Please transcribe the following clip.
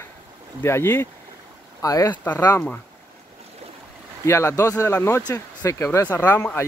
De allí a esta rama. Y a las 12 de la noche se quebró esa rama.